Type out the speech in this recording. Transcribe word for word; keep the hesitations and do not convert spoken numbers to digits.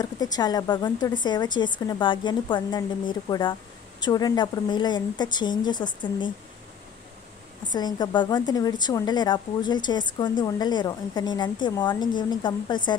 దొరికితే చాలా భగవంతుడి సేవ చేసుకునే భాగ్యాన్ని పొందండి మీరు కూడా. చూడండి అప్పుడు మీలో ఎంత చేంజెస్ వస్తుంది. అసలు ఇంకా భగవంతుని విడిచి ఉండలేరు, ఆ పూజలు చేసుకుంది ఉండలేరు. ఇంకా నేనంతే morning evening compulsory.